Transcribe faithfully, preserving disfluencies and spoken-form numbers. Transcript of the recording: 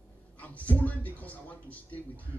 I'm following because I want to stay with him.